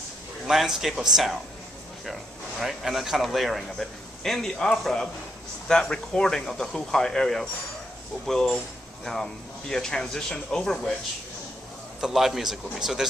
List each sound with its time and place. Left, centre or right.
0.5 s speech: centre
2.6 s speech: centre
12.0 s speech: centre